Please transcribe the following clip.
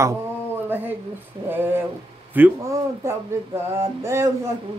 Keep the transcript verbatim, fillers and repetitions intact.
Oh, Rei do céu. Viu? Muito obrigado. Deus ajude.